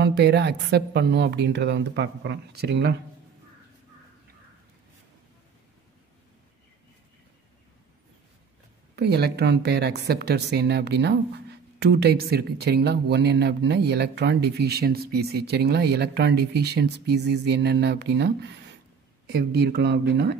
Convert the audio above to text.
பேரை அக்செப்ட் பண்ணும் அப்படின்றத வந்து பார்க்க போகிறோம். சரிங்களா? இப்போ electron pair acceptors என்ன அப்படின்னா டூ டைப்ஸ் இருக்குது. சரிங்களா? ஒன் என்ன அப்படின்னா electron deficient species. சரிங்களா? Electron deficient species என்னென்ன அப்படின்னா எப்படி இருக்கலாம் அப்படின்னா